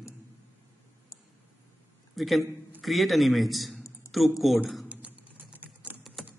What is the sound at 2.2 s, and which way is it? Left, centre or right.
A man's voice, centre.